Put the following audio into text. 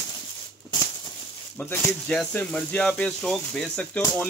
मतलब कि जैसे मर्जी आप ये स्टॉक बेच सकते हो।